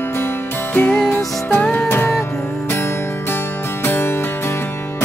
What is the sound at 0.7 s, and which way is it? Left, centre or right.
Music, left.